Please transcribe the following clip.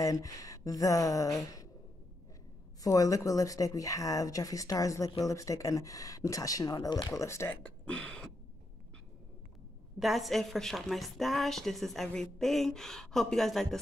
And for liquid lipstick, we have Jeffree Star's liquid lipstick and Natasha Denona liquid lipstick. That's it for Shop My Stash. This is everything. Hope you guys like this.